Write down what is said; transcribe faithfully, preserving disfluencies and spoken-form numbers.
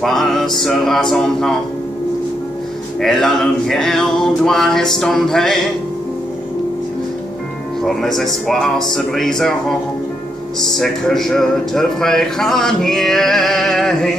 Sera son nom, et la lumière doit estomper. Quand les espoirs se briseront, c'est que je devrais gagner.